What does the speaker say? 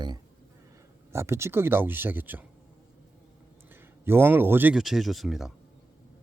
앞에 찌꺼기 나오기 시작했죠. 여왕을 어제 교체해 줬습니다.